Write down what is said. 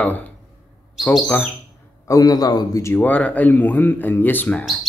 فوقه أو نضعه بجواره، المهم أن يسمعه.